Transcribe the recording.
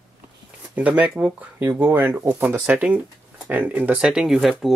In the MacBook, you go and open the setting, and in the setting you have to